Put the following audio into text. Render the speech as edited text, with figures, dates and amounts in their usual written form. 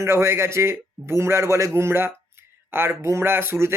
হয়ে গেছে বুমরার বলে গুমরা। আর বুমরা শুরুতে।